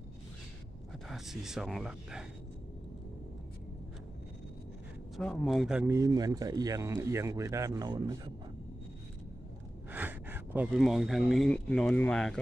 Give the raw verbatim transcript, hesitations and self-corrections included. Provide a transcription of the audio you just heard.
พระธาตุสีสองลัก ก็มองทางนี้เหมือนกับเอียงเอียงไปด้านโน้นนะครับ พอไปมองทางนี้โน้นมาก็